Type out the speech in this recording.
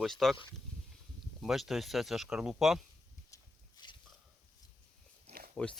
Ось так. Бачите, ось ця шкарлупа. Ось.